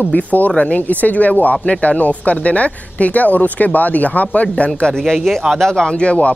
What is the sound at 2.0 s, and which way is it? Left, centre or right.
Speech, left.